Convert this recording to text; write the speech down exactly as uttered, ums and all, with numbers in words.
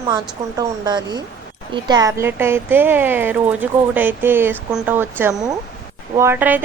మార్చుకుంటూ ఉండాలి. ఈ ట్యాబ్లెట్ అయితే రోజుకు ఒకటి అయితే వేసుకుంటూ వచ్చాము. వాటర్ అయితే.